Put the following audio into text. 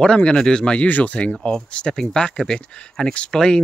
What I'm going to do is my usual thing of stepping back a bit and explain